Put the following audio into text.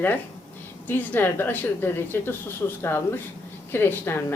Dizlerde aşırı derecede susuz kalmış kireçlenme.